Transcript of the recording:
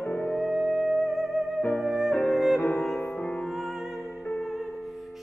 Liebe weinen.